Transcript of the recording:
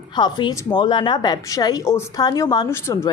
হাফিজ, মৌলানা, ব্যবসায়ী ও স্থানীয় মানুষজন।